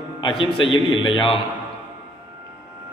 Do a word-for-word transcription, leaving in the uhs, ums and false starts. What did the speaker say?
அகிம்சையில் இல்லையாம்.